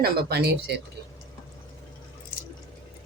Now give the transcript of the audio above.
நம்ம பன்னீர் சேர்த்துக்கலாம்.